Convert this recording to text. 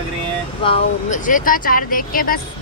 लग रहे हैं। वाओ, मुझे तो अचार देख के बस।